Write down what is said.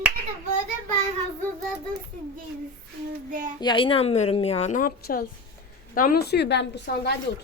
De böyle ben hazırladım siz gelirsiniz diye. Ya inanmıyorum ya. Ne yapacağız? Damla suyu ben bu sandalye.